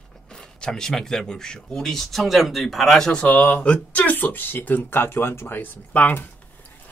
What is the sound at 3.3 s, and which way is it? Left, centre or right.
Speech, left.